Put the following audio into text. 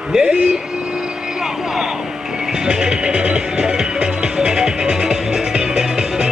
レディー。